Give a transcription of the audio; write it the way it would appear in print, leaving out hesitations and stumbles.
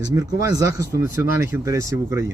З міркувань захисту національних інтересів України.